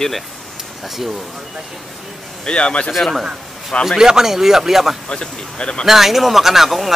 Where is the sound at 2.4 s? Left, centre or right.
Left.